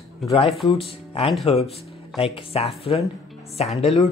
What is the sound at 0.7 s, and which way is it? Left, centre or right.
Speech, left.